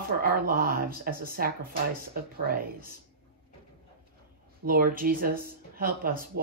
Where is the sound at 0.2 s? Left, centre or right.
Right.